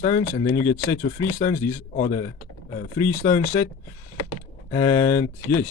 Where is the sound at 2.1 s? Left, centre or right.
Left.